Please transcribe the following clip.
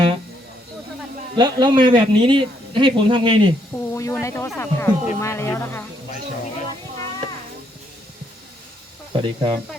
แล้วมาแบบนี้นี่ให้ผมทำไงนี่ ปู่อยู่ในโทรศัพท์ค่ะปู่มาแล้วนะคะ สวัสดีครับ